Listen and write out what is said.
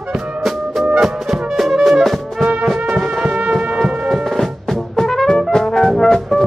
(no speech)